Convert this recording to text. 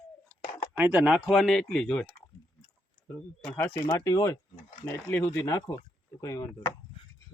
અહીં તો નાખવાની એટલી જ હોય, બરોબર? પણ હાસી માટી હોય ને એટલી સુધી નાખો તો કંઈ વાંધો નહીં.